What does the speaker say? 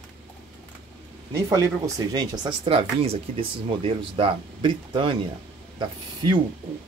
Nem falei para vocês, gente, essas travinhas aqui desses modelos da Britânia, da Philco.